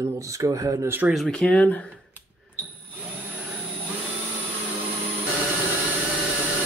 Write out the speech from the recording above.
And we'll just go ahead and as straight as we can.